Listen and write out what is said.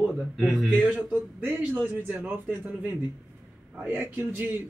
Porque eu já tô desde 2019 tentando vender. Aí é aquilo de.